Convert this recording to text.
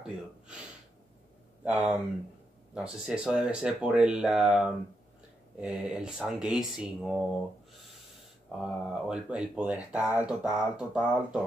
Rápido. No sé si eso debe ser por el sun gazing o el poder está alto, está alto, está alto.